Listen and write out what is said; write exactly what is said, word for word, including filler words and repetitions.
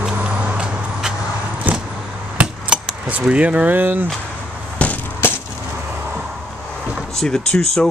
As we enter in, see the two sofas.